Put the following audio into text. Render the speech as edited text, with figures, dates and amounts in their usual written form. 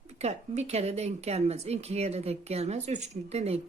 Bir kere denk gelmez, iki kere denk gelmez, üçüncüde denk.